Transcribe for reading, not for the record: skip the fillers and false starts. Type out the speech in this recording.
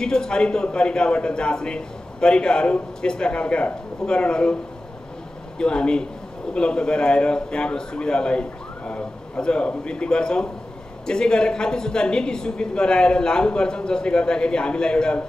छिटो छरितो तरिकाबाट जाँच्ने तरिकाहरू, त्यस्ता खालका उपकरणहरू त्यो हामी उपलब्ध गराएर त्यहाँको सुविधालाई अझ अभिवृद्धि गर्छौँ। त्यसै गरेर खाद्य सुरक्षा नीति स्वीकृत गराएर लागू गर्छौँ, जसले गर्दाखेरि हामीलाई एउटा।